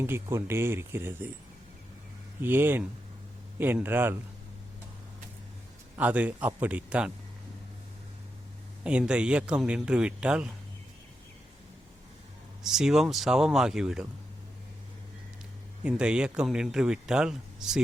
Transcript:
இயங்கிக் கொண்டே இருக்கிறது. ஏன் என்றால் அது அப்படித்தான். இந்த இயக்கம் நின்றுவிட்டால் சிவம் சவமாகிவிடும். இந்த இயக்கம் நின்றுவிட்டால்.